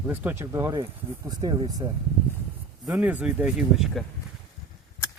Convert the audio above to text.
Листочок догори відпустили і все. Донизу йде гілочка.